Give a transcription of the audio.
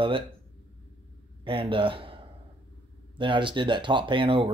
Of it, and then I just did that top pan over.